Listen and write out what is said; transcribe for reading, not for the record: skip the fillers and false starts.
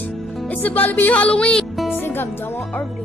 It's about to be Halloween. You think I'm dumb? I already